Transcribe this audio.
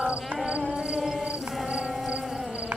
Hand in hand.